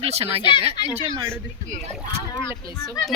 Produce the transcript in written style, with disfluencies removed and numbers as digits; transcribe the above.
ಚೆನ್ನಾಗಿದೆ, ಎಂಜಾಯ್ ಮಾಡೋದಕ್ಕೆ ಒಳ್ಳೆ ಪ್ಲೇಸು.